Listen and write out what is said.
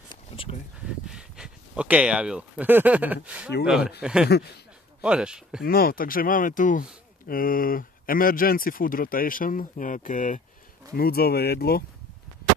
Počkaj. OK, I will. You will. Dobre. Môžeš. No, takže máme tu Emergency Food Rotation, nejaké núdzové jedlo.